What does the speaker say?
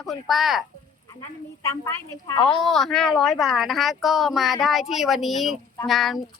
คุณป้า อันนั้นมีตามป้ายเลยค่ะ อ๋อ500 บาทนะคะ ก็มาได้ที่วันนี้งาน